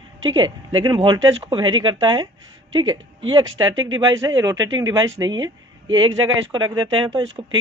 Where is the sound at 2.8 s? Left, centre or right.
Right.